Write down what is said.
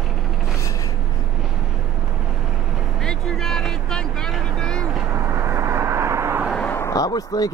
Ain't you got anything better to do? I was thinking.